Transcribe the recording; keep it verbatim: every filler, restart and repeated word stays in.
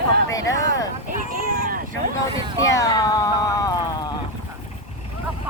Học về đó. Trong câu tiếp theo.